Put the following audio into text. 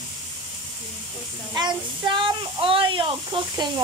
And some oil, cooking.